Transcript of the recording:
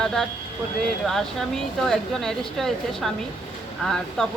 মার্ডারের আসামি তো একজন অ্যারেস্ট হয়েছে স্বামী, আর তপন।